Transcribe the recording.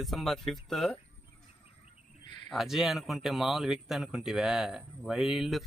December 5th Ajay అనుకుంటే మామూలు వ్యక్తి అనుకుంటివే, వైల్డ్.